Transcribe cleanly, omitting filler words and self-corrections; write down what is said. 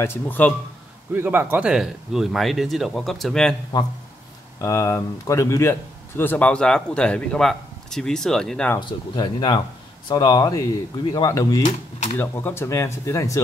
910. Quý vị các bạn có thể gửi máy đến didongcaocap.vn hoặc qua đường bưu điện. Chúng tôi sẽ báo giá cụ thể quý vị các bạn, chi phí sửa như nào, sửa cụ thể như nào. Sau đó thì quý vị các bạn đồng ý thì didongcaocap.vn sẽ tiến hành sửa.